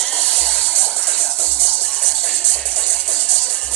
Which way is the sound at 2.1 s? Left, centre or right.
Left.